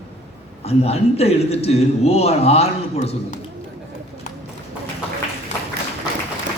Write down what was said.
அந்த அண்டை எடுத்துட்டு ORRன்னு போட சொல்லுங்க.